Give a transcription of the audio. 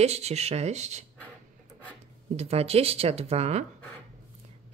36, 22,